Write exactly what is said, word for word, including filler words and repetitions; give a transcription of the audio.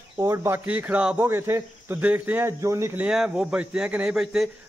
और बाकी ख़राब हो गए थे। तो देखते हैं जो निकले हैं वो बचते हैं कि नहीं बचते।